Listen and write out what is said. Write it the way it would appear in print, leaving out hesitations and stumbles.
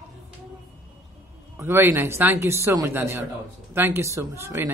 Okay, very nice. Thank you so much, Daniel. Also. Thank you so much. Very nice.